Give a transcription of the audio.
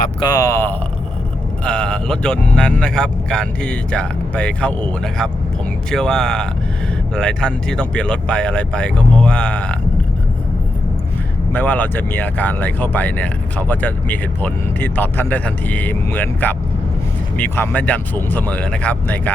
ครับก็ รถยนต์นั้นนะครับ การที่จะไปเข้าอู่นะครับ ผมเชื่อว่า หลายท่านที่ต้องเปลี่ยนรถไปอะไรไป ก็เพราะว่า ไม่ว่าเราจะมีอาการอะไรเข้าไปเนี่ย เขาก็จะมีเหตุผลที่ตอบท่านได้ทันทีเหมือนกับ มีความแม่นยำสูงเสมอนะครับในการ